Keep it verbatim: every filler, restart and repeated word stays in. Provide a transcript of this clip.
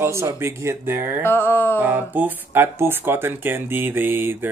Also a big hit there. Oo. Uh, Poof at Poof Cotton Candy, they.